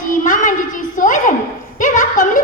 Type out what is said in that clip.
मामांजीची सोय झाली तेव्हा कमली.